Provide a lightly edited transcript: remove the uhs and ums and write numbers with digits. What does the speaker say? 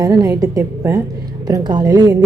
Night தைப்பேன். அப்புறம் காலையில்.